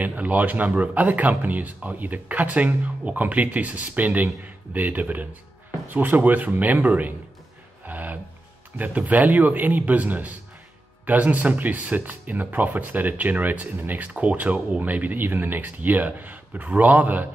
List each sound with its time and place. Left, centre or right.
0.0 s speech: right
7.8 s music: right
8.7 s speech: right